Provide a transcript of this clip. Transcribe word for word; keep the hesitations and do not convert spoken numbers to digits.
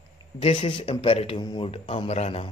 This is imperative mood, आमराना।